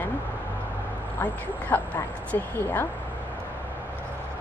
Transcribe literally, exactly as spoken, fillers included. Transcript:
I could cut back to here.